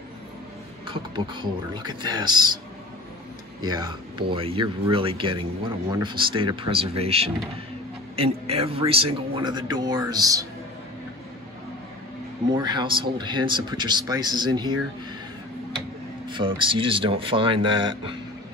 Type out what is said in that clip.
Cookbook holder, look at this. Yeah, boy, you're really getting what a wonderful state of preservation in every single one of the doors. More household hints and put your spices in here. Folks, you just don't find that.